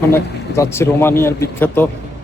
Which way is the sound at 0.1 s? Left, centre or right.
Centre.